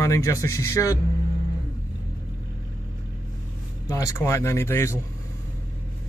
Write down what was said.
Running just as she should. Nice quiet nanny diesel.